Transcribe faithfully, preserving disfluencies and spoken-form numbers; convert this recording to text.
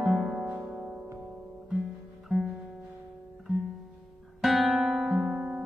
(no speech)